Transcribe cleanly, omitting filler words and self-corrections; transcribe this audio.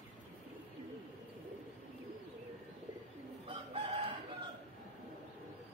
(no speech)